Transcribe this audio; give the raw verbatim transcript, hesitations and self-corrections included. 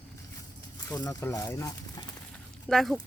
ต้นนั้นก็หลายเนาะ ได้ทุก